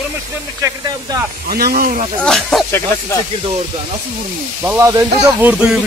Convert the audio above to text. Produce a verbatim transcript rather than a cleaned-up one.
Vurmuş vurmuş çekirdeği bu da. Anana uğradı. Çekirdek Nasıl çekirdeği orada? Nasıl vurmuş? Vallahi bence de vurdu.